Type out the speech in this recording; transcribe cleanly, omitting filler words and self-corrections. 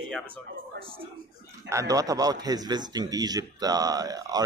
Amazonian forest. And what about his visiting Egypt? Are